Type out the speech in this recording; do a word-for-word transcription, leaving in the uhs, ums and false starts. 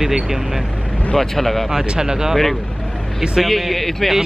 देखी हमने। तो अच्छा लगा आपको देख, अच्छा लगा। और वेरी गुड। तो ये, इससे हमें ये इसमें हम।